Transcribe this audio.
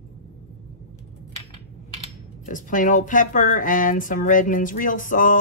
Just plain old pepper and some Redmond's Real Salt.